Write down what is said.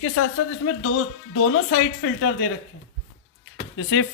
के साथ साथ इसमें दोनों साइड फिल्टर दे रखे हैं। जैसे।